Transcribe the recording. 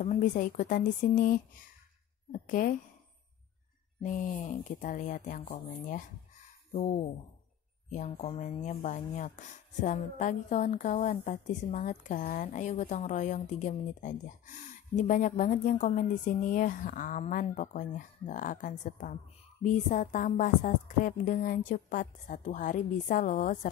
Teman bisa ikutan di sini. Oke. Nih, kita lihat yang komen ya. Tuh, yang komennya banyak. Selamat pagi kawan-kawan, pasti semangat kan? Ayo gotong royong 3 menit aja. Ini banyak banget yang komen di sini ya. Aman pokoknya, nggak akan spam. Bisa tambah subscribe dengan cepat, satu hari bisa loh.